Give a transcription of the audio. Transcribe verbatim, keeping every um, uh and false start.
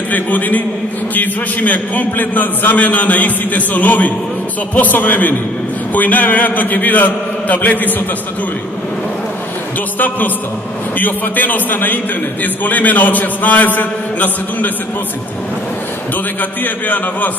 Две години ќе извршиме комплетна замена на истите со нови, со посовремени, кои најверојатно ќе бидат таблети со тастатури. Достапноста и опфатеноста на интернет е зголемена од шеснаесет на седумдесет проценти. Додека тие беа на власт,